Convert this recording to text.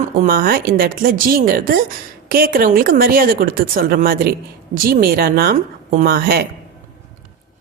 Uma high. இந்த இடத்துல ஜிங்கிறது கேட்குறவங்களுக்கு மரியாதை கொடுத்து சொல்கிற மாதிரி. ஜி மேரா நாம் உமா ஹை.